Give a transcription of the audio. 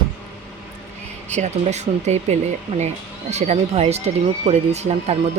সেটা তোমরা শুনতেই পেলে, মানে সেটা আমি ভয়েসটা রিমুভ করে দিয়েছিলাম। তার মধ্যে।